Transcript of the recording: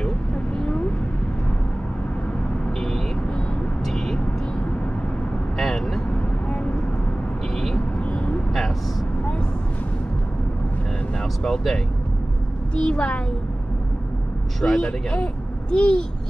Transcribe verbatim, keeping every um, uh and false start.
W E D D N N E E S. S. And now spell day. D Y. Try that again. D.